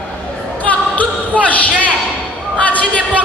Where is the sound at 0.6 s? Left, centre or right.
Left.